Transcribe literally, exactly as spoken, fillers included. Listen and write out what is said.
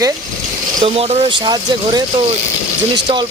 তো মোটরের সাহায্যে ঘোরে, তো জিনিসটা অল্প।